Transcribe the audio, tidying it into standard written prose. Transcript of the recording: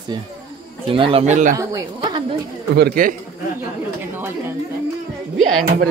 Sí. Si no, la Mirla. ¿Por qué? Yo creo que no alcanza. Bien, hombre.